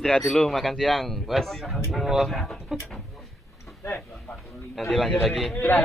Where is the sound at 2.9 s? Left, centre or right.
Centre.